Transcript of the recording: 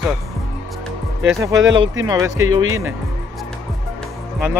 Esa fue de la última vez que yo vine. Más no.